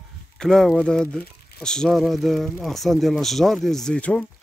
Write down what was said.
كلاو هاد الأشجار، هاد الأغصان ديال الأشجار ديال الزيتون.